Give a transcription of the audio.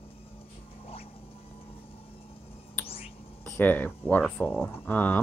Okay, waterfall.